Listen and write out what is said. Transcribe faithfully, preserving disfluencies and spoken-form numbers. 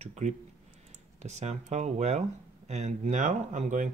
To grip the sample well. And now I'm going